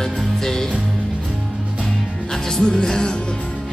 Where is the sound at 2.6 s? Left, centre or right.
Left.